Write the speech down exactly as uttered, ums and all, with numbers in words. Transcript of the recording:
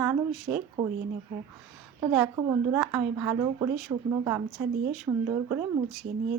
অভিষেক করিয়ে নেব। তো দেখো বন্ধুরা, আমি ভালো করে শুকনো গামছা দিয়ে সুন্দর করে মুছিয়ে নিয়ে।